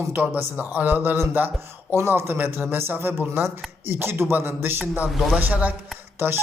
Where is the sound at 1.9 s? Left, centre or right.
Right.